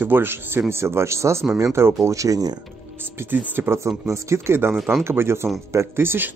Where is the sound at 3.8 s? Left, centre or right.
Right.